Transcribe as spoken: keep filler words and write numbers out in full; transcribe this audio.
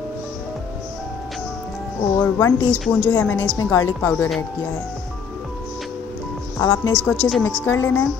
और one teaspoon जो है मैंने इसमें garlic powder add किया है। अब आपने इसको अच्छे से मिक्स कर लेना है।